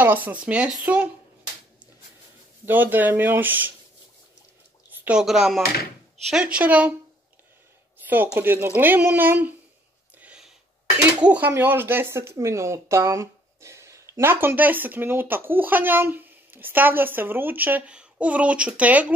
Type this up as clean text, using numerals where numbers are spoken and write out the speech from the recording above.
Dala sam smjesu, dodajem još 100 grama šećera, sok od jednog limuna i kuham još 10 minuta. Nakon 10 minuta kuhanja stavlja se vruće u vruću teglu.